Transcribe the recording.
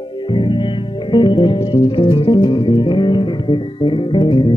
(no speech)